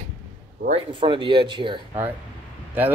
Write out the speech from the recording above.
Right in front of the edge here. All right. That